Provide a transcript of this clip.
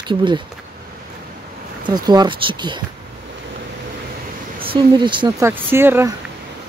Были тротуарчики. Сумеречно так, серо.